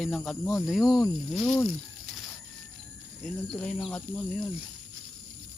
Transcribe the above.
Ng Catmon, ayun, ayun. Ayun ang tulay ng Catmon, ayun.